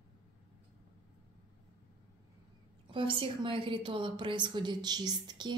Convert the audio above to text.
Во всех моих ритуалах происходят чистки.